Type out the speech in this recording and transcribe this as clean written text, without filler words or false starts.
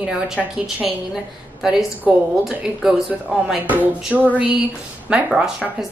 You know, a chunky chain that is gold. It goes with all my gold jewelry. My bra strap has